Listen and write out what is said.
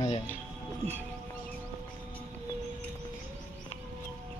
Ayan.